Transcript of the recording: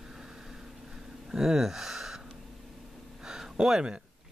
Ugh. Wait a minute.